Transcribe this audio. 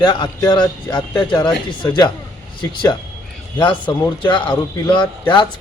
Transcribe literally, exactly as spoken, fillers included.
त्या अत्याराची अत्याचाराची सजा, शिक्षा ह्या समोरच्या आरोपीला त्याच.